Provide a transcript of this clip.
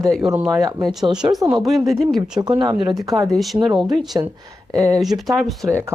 Yorumlar yapmaya çalışıyoruz ama bu yıl dediğim gibi çok önemli radikal değişimler olduğu için Jüpiter bu sıraya